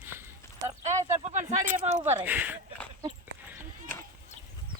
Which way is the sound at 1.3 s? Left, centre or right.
Right.